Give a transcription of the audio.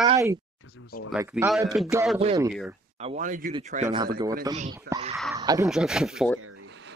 Like the I've been going. Here. I wanted you to try. Don't have a go at them. I've been drunk for 4.